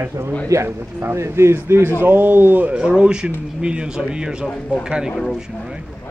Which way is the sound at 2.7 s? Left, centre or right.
Centre.